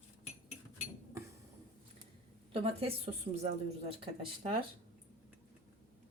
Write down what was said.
Domates sosumuzu alıyoruz arkadaşlar.